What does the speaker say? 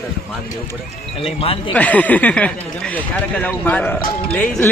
માન દેવું પડે. એટલે એ માનથી જમી લો, ક્યારેક જ આવું માન લઈ.